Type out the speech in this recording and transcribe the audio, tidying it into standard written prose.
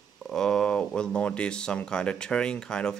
will notice some kind of tearing kind of